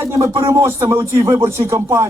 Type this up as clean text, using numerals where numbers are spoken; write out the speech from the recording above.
Переможцями у цій виборчій кампанії.